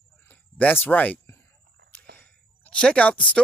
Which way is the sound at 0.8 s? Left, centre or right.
Left.